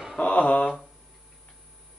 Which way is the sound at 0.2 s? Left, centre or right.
Left.